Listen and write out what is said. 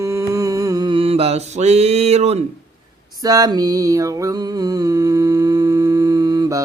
বাসীরুন, Samiun.